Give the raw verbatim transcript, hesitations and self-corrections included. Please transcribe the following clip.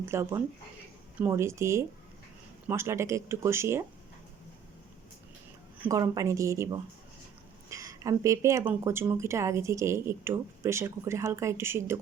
লবণ, মরিচ দিয়ে মশলাটাকে একটু কষিয়ে গরম পানি দিয়ে দিব। আমি পেঁপে এবং কচুমুখিটা আগে থেকে একটু প্রেশার কুকারে হালকা একটু সিদ্ধ।